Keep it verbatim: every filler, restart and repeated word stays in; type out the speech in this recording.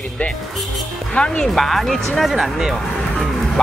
인데 향이 많이 진하진 않네요. 음,